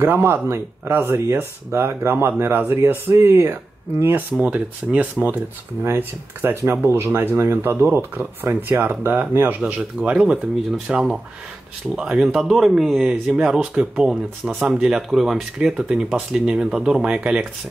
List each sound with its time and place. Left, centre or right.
0.0 s speech: right
4.4 s speech: centre
5.9 s speech: right; by 15.7 s centre
15.9 s speech: centre